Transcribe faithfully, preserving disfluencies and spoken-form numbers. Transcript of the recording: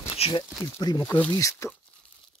C'è il primo che ho visto,